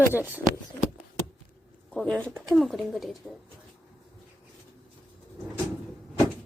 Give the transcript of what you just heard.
그려질 수 있습니다. 거기에서 포켓몬 그림 그리기.